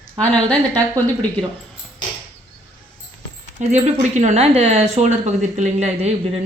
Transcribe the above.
அதனால தான் இந்த டக் வந்து பிடிக்கிறோம். இது எப்படி பிடிக்கணும்னா, இந்த ஷோல்டர் பகுதி இருக்கு இல்லைங்களா, இதை இப்படி.